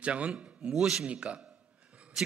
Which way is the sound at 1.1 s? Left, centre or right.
Right.